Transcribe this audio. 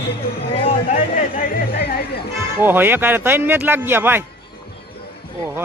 ઓહો, એક હારે ત્રણ મેચ લાગી ગયા ભાઈ. ઓહો.